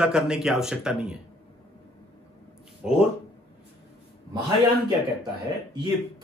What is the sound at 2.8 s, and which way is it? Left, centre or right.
Speech, centre.